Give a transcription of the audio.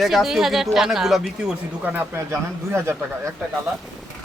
আজকেও কিন্তু অনেকগুলা বিক্রি করছি দোকানে, আপনারা জানেন। 2000 টাকা একটা কালার।